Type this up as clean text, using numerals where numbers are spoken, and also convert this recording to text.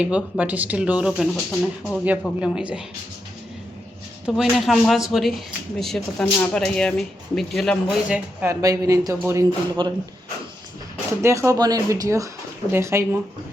But still door open করতো না, ও গিয়া প্রবলেম হয়ে যায়। তো বইনে কাম কাজ করি, বেশি কথা না বাড়াইয়া আমি ভিডিও লম্বা হয়ে যায়, আর ভাই বোন তো বোরিং ফিল করেন। তো দেখো বোনের ভিডিও দেখাইমো।